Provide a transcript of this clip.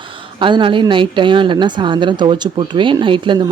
அதனாலே night time இல்லைன்னா சாயந்தரம் துவைச்சி போட்டுருவேன். நைட்டில் இந்த.